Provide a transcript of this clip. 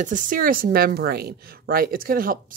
It's a serous membrane, right? It's going to help